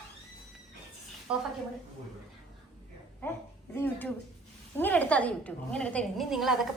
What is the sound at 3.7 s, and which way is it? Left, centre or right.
A woman's voice, centre.